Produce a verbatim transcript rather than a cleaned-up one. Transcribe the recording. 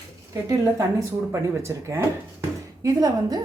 கெட்டிலில் தண்ணி சூடு பண்ணி வச்சுருக்கேன். இதில் வந்து.